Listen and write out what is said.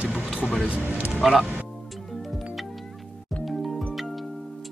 C'est beaucoup trop balèze. Voilà.